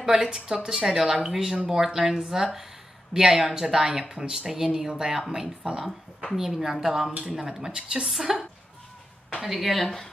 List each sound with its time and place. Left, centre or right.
0.0 s speech: centre
6.3 s a woman's voice: centre